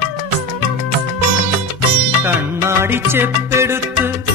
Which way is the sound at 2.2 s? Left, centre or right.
Right.